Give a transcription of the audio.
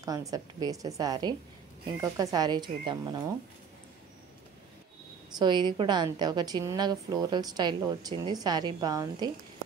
Concept based sari. ఇంకొక శారీ చూద్దాం మనము. సో ఇది కూడా అంతే, ఒక చిన్నగా ఫ్లోరల్ స్టైల్లో వచ్చింది శారీ, బాగుంది.